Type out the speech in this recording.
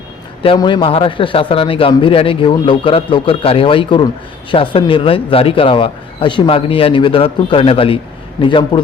त्यामुळे महाराष्ट्र शासनाने गांभीर्याने घेऊन लवकरात लवकर कार्यवाही करून शासन निर्णय जारी करावा, अशी मागणी या निवेदनातून करण्यात आली. निजामपूर.